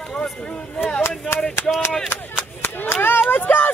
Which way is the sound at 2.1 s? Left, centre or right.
Left.